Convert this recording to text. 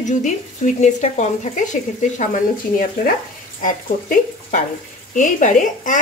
যদি সুইটনেসটা কম থাকে সেক্ষেত্রে সামান্য চিনি আপনারা অ্যাড করতেই পারেন। এইবারে